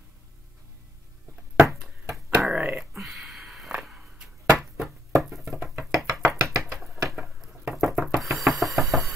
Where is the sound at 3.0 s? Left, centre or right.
Centre.